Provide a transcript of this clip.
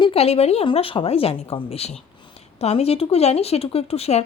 কালীবাড়ি আমরা সবাই জানি কম বেশি, তো আমি যেটুকু জানি সেটুকু একটু শেয়ার।